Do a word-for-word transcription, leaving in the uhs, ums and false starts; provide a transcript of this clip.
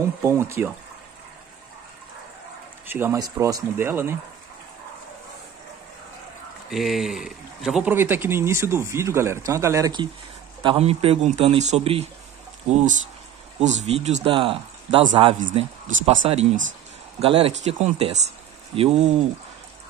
Pompom aqui, ó. Chegar mais próximo dela, né? É... Já vou aproveitar aqui no início do vídeo, galera. Tem uma galera que tava me perguntando aí sobre os, os vídeos da, das aves, né? Dos passarinhos. Galera, o que que acontece? Eu...